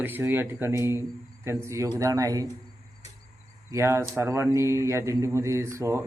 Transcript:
या ठिकाणी त्यांचं योगदान आहे. या सर्वांनी या दिंडीमध्ये.